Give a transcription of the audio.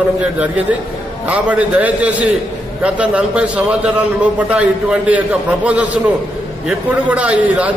చేయడం జరిగింది. కాబట్టి దయచేసి గత 40 సంవత్సరాల లోపల ఇటువంటి యొక్క ప్రపోజల్స్ ను ఎప్పుడు కూడా ఈ రాజ్య